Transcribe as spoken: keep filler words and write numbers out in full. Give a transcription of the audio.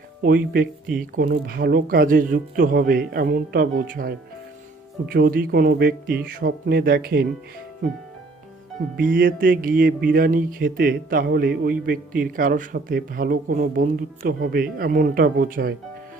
ওই ব্যক্তি কোনো ভালো কাজে যুক্ত হবে এমনটা বোঝায়। যদি কোনো ব্যক্তি স্বপ্নে দেখেন বিয়েতে গিয়ে বিরিয়ানি খেতে, তাহলে ওই ব্যক্তির কারোর সাথে ভালো কোনো বন্ধুত্ব হবে এমনটা বোঝায়।